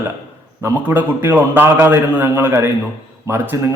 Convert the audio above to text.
നമുക്കിവിടെ കുട്ടികൾ ഉണ്ടാകാതെ ഇരുന്ന് ഞങ്ങൾ കരയുന്നു. മറിച്ച് നിങ്ങൾ.